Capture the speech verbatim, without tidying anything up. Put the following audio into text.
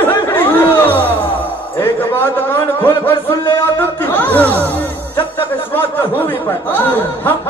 एक बात कान खोल कर सुन ले आतंकी, जब तक इस मातृभूमि पर हम।